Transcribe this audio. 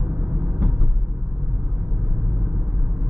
(no speech)